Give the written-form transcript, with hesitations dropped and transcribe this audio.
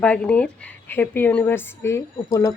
ভাগ্নির happy anniversary উপলক্ষে।